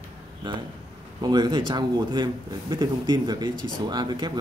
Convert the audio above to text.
Đấy. Mọi người có thể tra Google thêm để biết thêm thông tin về cái chỉ số AWG.